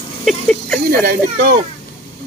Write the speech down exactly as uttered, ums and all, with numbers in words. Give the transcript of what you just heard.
Sige na dahil dito.